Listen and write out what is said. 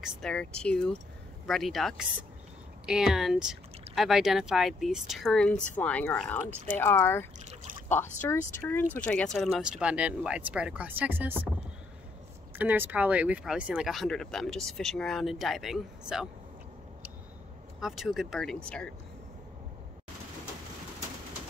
There are two ruddy ducks, and I've identified these terns flying around. They are Foster's terns, which I guess are the most abundant and widespread across Texas. And we've probably seen like 100 of them just fishing around and diving. So off to a good birding start.